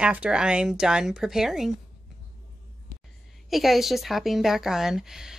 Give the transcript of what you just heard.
After I'm done preparing. Hey guys, just hopping back on.